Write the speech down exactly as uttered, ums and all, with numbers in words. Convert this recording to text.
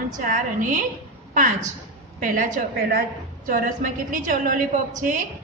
ચાર અને પાંચ. પહેલા પહેલા ચોરસમાં કેટલી લોલીપોપ છે?